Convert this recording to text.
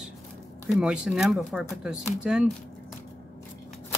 Pre-moisten them before I put those seeds in.